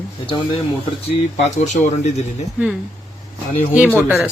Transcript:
याच्यामध्ये मोटरची 5 वर्ष वॉरंटी दिलेली आहे आणि होम ही मोटर.